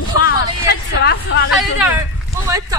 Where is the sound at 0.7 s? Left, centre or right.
Left.